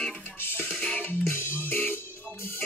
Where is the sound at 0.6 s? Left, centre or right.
Left.